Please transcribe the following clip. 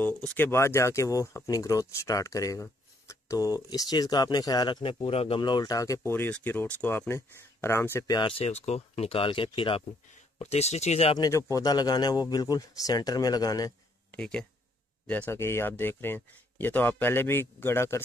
उसके बाद जाके वो अपनी ग्रोथ स्टार्ट करेगा। तो इस चीज़ का आपने ख्याल रखना है, पूरा गमला उल्टा के पूरी उसकी रूट्स को आपने आराम से प्यार से उसको निकाल के फिर आपने। और तीसरी चीज़ है, आपने जो पौधा लगाना है वो बिल्कुल सेंटर में लगाना है, ठीक है। जैसा कि ये आप देख रहे हैं, ये तो आप पहले भी गड़ा कर।